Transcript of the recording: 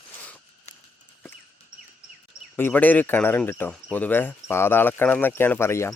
അപ്പോൾ ഇവിടെ ഒരു കിണറുണ്ട് കേട്ടോ. പൊതുവെ പാതാളക്കിണർ എന്നൊക്കെയാണ് പറയുക.